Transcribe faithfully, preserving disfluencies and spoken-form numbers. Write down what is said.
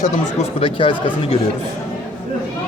Aşağıda musculus brachialis kasını görüyoruz.